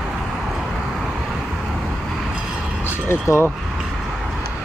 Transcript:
So ito.